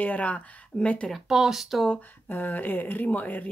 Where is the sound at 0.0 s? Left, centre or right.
Left.